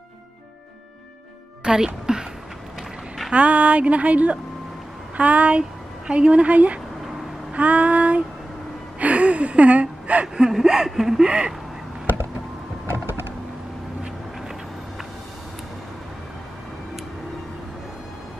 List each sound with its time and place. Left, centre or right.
1.6 s speech: centre
2.1 s a sound: centre
3.3 s a woman's voice: right
7.0 s vehicle: centre
7.5 s female singing: right
9.0 s gasp: right
10.2 s speech: centre